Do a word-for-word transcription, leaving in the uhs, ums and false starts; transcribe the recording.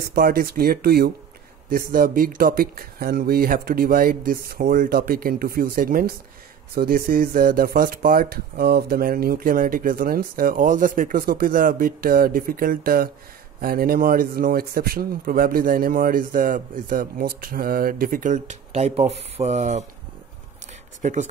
This part is clear to you. This is a big topic and we have to divide this whole topic into few segments. So this is uh, the first part of the nuclear magnetic resonance. Uh, all the spectroscopies are a bit uh, difficult, uh, and N M R is no exception. Probably the N M R is the is the most uh, difficult type of uh, spectroscopy.